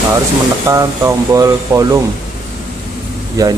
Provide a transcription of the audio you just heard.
Harus menekan tombol volume. Ya,